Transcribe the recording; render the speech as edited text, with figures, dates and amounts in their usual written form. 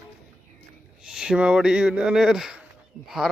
সীমাবাড়ি ইউনিয়নের।